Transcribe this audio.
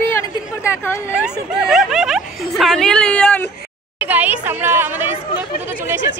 অনেকদিন পর দেখা হলো এর সাথে। সানি লিওন। গাইস, আমরা আমাদের স্কুলের পুজোতে চলে এসেছি।